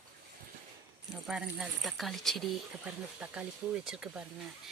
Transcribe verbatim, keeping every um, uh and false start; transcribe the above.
இங்கே பாருங்கள், தக்காளி செடி. இதை பாருங்கள், தக்காளி பூ வச்சிருக்கு பாருங்கள்.